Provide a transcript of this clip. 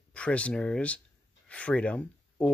prisoners' freedom.